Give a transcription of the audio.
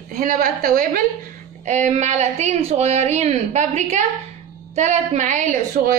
هنا بقى التوابل، معلقتين صغيرين بابريكا، 3 معالق صغيرين.